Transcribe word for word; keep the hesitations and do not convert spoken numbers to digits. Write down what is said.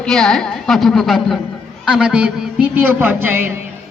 Care কথোপকথন আমাদের দ্বিতীয় পর্যায়ের।